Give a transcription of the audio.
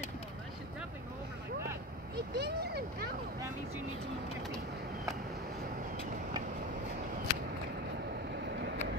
That should definitely go over like that. It didn't even bounce. That means you need to move your feet.